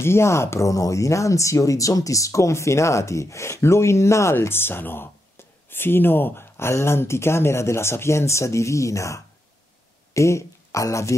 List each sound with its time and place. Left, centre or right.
0.0 s speech: left